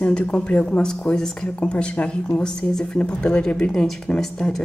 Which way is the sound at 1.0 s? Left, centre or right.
Centre.